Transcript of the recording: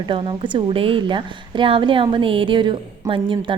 കേട്ടോ. നമുക്ക് ചൂടേ ഇല്ല. രാവിലെ ആകുമ്പോൾ നേരിയൊരു മഞ്ഞും.